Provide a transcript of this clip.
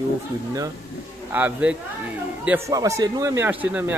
Yo ofri m nan avèk, dèfwa, paske nou renmen achte nan men.